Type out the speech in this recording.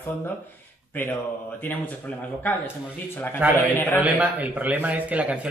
Fondo, pero tiene muchos problemas vocales, hemos dicho. La canción Claro, el problema es que la canción